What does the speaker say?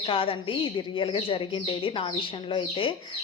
కాదండి, ఇది రియల్గా జరిగిండేది నా విషయంలో అయితే.